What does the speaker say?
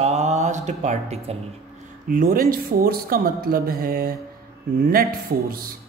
Charged particle. Lorentz force का मतलब है नेट फोर्स।